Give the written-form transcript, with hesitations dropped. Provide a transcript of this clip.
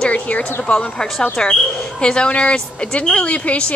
Here to the Baldwin Park shelter. His owners didn't really appreciate.